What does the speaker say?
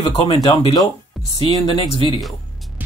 Leave a comment down below. See you in the next video.